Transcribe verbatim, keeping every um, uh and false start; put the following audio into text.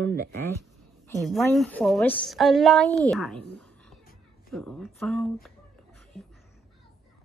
Hey, rainforest alive. Found.